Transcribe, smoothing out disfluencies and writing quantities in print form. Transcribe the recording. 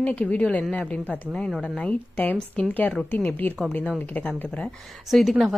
இன்றைக்கி வீடியோவில் என்ன அப்படின்னு பார்த்தீங்கன்னா, என்னோட night time skin care routine எப்படி இருக்கும் அப்படின்னு தான் உங்ககிட்ட காமிக்க போகிறேன். ஸோ இதுக்கு நான்